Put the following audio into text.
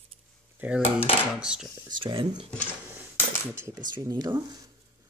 Fairly long strand. Take my tapestry needle.